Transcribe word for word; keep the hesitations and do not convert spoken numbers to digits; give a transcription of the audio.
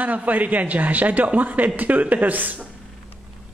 To fight again, Josh. I don't want to do this.